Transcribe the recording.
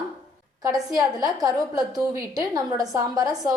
கடைசியாக அதில் கருவேப்பிலை தூவிட்டு நம்மளோட சாம்பாரை சர்வ்.